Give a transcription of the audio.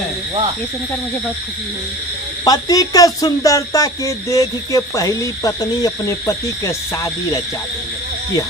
ये सुनकर मुझे बहुत खुशी हुई। पति के सुंदरता के देख के पहली पत्नी अपने पति के शादी रचा देले कि।